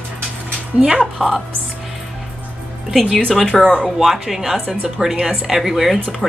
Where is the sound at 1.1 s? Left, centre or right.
Centre.